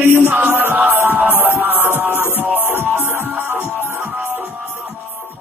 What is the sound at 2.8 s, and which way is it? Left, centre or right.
Music, right.